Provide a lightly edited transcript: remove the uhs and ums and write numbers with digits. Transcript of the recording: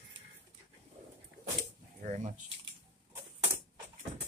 Thank you very much.